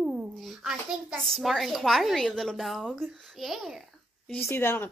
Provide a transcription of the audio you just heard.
I think that's smart inquiry, little dog. Yeah. Did you see that on a